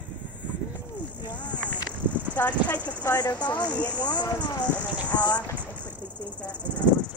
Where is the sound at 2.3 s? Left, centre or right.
Left.